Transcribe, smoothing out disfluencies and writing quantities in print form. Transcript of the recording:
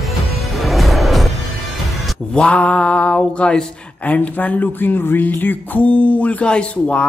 Wow guys, Ant-Man looking really cool guys.